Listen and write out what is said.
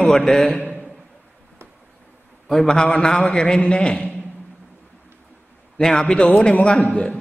කොට ඔය භාවනාව කෙරෙන්නේ නැහැ. දැන් අපිට ඕනේ මොකද්ද?